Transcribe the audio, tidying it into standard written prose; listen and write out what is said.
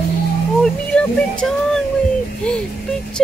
¡Ay, mira, Pechán, güey! ¡Pechán!